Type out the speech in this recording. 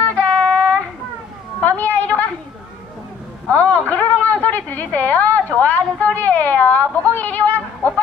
자, 범이야 이리 와. 그르렁한 소리 들리세요? 좋아하는 소리예요. 모공이 이리 와. 오빠.